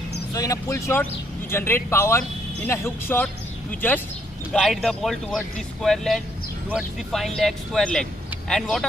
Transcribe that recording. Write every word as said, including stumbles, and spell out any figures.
So in a pull shot, you generate power. In a hook shot, you just guide the ball towards the square leg, towards the fine leg, square leg. And what